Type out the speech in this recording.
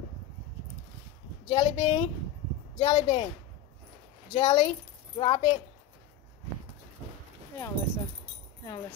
Jelly bean, jelly bean, jelly, drop it. They don't listen. They don't listen.